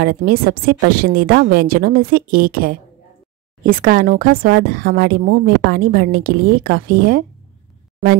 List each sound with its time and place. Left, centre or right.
0.0 s a woman's voice: right